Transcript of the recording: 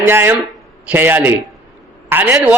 అన్యాయం చేయాలి అనేది.